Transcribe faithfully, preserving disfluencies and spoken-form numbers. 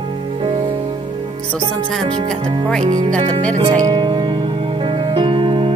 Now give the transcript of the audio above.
So sometimes you got to pray and you got to meditate.